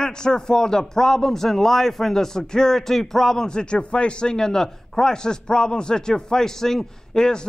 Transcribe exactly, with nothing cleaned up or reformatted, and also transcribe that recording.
Answer for the problems in life and the security problems that you're facing and the crisis problems that you're facing is